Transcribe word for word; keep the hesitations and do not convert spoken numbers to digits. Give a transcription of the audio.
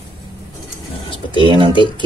Nah, seperti ini nanti.